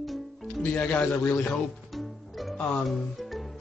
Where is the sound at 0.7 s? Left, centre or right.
Centre.